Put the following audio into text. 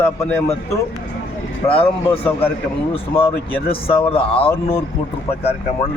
ಸ್ಥಾಪನೆ ಮತ್ತು ಪ್ರಾರಂಭೋತ್ಸವ ಕಾರ್ಯಕ್ರಮಗಳು ಸುಮಾರು 2600 ಕೋಟಿ ರೂಪಾಯಿ ಕಾರ್ಯಕ್ರಮಗಳು.